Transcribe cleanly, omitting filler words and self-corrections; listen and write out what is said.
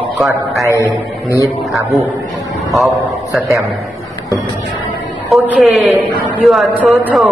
Course, I need a book of stamp. Okay, your total.